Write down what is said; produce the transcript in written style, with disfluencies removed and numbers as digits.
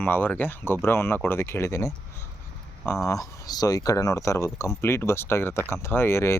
ಮಾವರಿಗೆ ಗೊಬ್ಬರವನ್ನು ಕೊಡೋದಕ್ಕೆ ಹೇಳಿದ್ದೀನಿ. ಸೊ ಈ ಕಡೆ ನೋಡ್ತಾ ಇರ್ಬೋದು, ಕಂಪ್ಲೀಟ್ ಬೆಸ್ಟಾಗಿರ್ತಕ್ಕಂತಹ ಏರಿಯಾ.